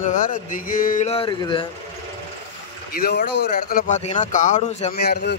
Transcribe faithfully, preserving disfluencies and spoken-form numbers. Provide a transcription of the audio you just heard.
வேற திகிலாக இருக்குது. இதோட ஒரு இடத்துல பார்த்தீங்கன்னா காடும் செம்மையாக இருந்தது.